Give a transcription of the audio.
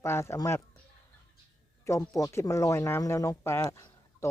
ปลาสามารถ จอมปลวกที่มันลอยน้ำแล้วน้องปลา